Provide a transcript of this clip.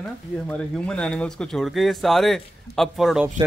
ना, ये हमारे ह्यूमन एनिमल्स को छोड़ के ये सारे up for adoption.